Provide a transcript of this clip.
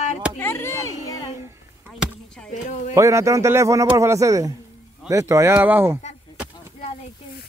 Oye, no tengo un teléfono, porfa, la sede. De esto, allá de abajo.